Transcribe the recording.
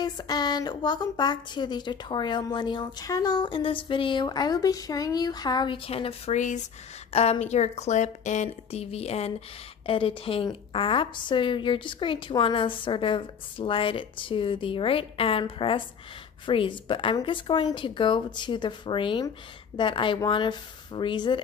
And welcome back to the Tutorial Millennial channel. In this video, I will be showing you how you can freeze your clip in the VN editing app. So you're just going to want to sort of slide it to the right and press freeze. But I'm just going to go to the frame that I want to freeze it.